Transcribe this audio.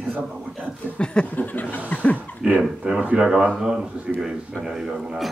Es apabullante. Bien, tenemos que ir acabando. No sé si queréis añadir alguna.